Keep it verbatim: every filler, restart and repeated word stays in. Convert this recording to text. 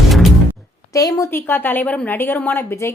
தேமுதிக தலைவரும் நடிகருமான விஜய்.